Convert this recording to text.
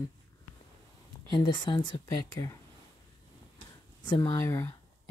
And the sons of Becher, Zemirah,